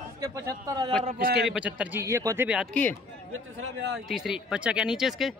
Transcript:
इसके 75,000 रुपए। इसके भी 75 जी। ये कौन से ब्यात की है? ये तीसरा ब्याह। तीसरी। बच्चा क्या नीचे इसके?